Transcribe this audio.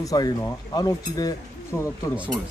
うさぎのあの血で育っとるわけ。そうです。